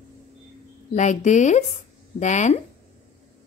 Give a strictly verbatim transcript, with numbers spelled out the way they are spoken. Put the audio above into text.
Like this. Then.